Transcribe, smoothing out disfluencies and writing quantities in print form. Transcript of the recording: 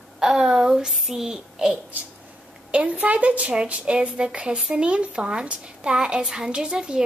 Inside the church is the christening font that is hundreds of years.